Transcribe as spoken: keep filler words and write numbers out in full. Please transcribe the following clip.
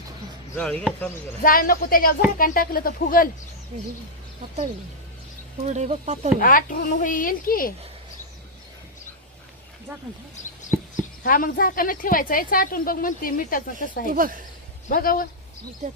जाळी काय चालू केला? जाळ नको, त्याच्यावर झाकण टाकलं तर फुगल. पातळ कोरडे बघ, पातळ. आटरून होईल की. झाकण ठेव. हा, मग झाकण ठेवायचं आहे. चाटून बघ म्हणते मिठाचं कसं आहे. तू बघ. बघावं. मग त्यात.